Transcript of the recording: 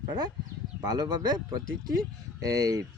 আপনারা ভালোভাবে প্রতিটি এই।